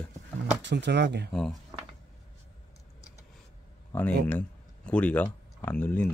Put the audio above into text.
튼튼하게. 안에 있는 고리가 안 눌린다.